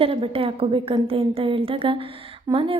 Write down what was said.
ಥರ ಬಟ್ಟೆ ಹಾಕ್ಕೋಬೇಕಂತೆ ಅಂತ ಹೇಳಿದಾಗ ಮನೆ.